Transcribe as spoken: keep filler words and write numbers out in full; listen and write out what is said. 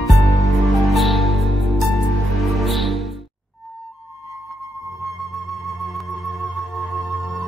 (no speech)